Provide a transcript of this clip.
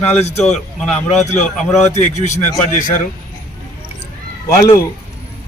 టెక్నాలజీతో మన అమరావతిలో అమరావతి ఎగ్జిబిషన్ ఏర్పాటు చేశారు. వాళ్ళు.